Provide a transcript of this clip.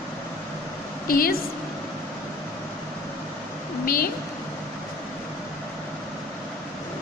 Is being.